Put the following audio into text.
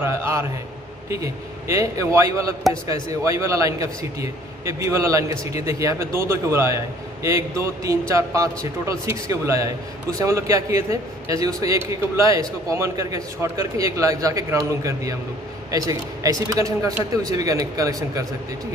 Are है, ठीक है। ये वाई वाला फेस का, ऐसे वाई वाला लाइन का सीटी है, ये बी वाला लाइन का सीटी है। देखिए यहाँ पे दो दो केबल आया है, 1 2 3 4 5 6, टोटल 6 केबल आया है। उससे हम लोग क्या किए थे, जैसे उसको एक ही केबल आया, इसको कॉमन करके शॉर्ट करके एक जाके ग्राउंडिंग कर दिया हम लोग। ऐसे ऐसे भी कनेक्शन कर सकते हैं, उसे भी कनेक्शन कर सकते हैं, ठीक है।